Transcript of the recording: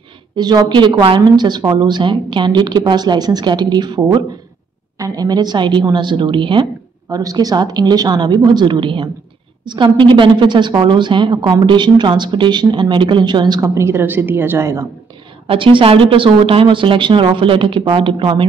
इस जॉब की requirements as follows हैं। कैंडिडेट के पास licence category 4 and Emirates ID होना ज़रूरी है और उसके साथ इंग्लिश आना भी बहुत ज़रूरी है। इस कंपनी के benefits as follows हैं। Accommodation, transportation and medical insurance company की तरफ से दिया जाएगा। अच्छी salary plus over time और सिलेक्शन और ऑफर लेटर के बाद डिप्लॉयमेंट।